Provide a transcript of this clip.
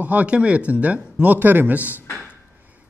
Hakem heyetinde noterimiz,